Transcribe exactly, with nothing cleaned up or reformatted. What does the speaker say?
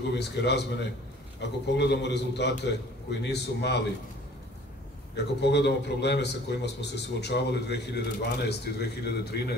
Trgovinske razmene, ako pogledamo rezultate koji nisu mali, i ako pogledamo probleme sa kojima smo se suočavali dve hiljade dvanaeste i dve hiljade trinaeste.